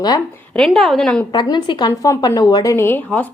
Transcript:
ரெண்டாவது, நாங்கள் pregnancy confirm பண்ண உடனே.